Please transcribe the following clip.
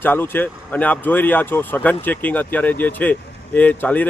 ચાલુ છે અને આપ જોઈ રહ્યા છો, સઘન ચેકિંગ અત્યારે જે છે એ ચાલી.